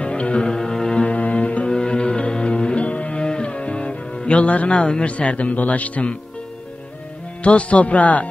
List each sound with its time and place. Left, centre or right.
0.0 s music: left
1.0 s music: left
4.2 s a man's voice: left
7.4 s a man's voice: left